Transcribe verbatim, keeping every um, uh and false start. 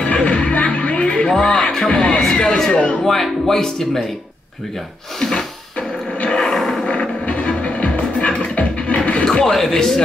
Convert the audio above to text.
What? Come on, Skeletor wasted me. Here we go. The quality of this.